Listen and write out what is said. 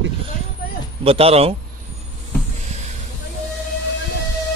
बता रहा हूँ।